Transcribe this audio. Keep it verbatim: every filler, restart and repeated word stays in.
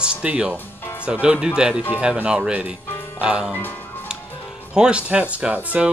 Steele. So go do that if you haven't already. Um, Horace Tapscott. So.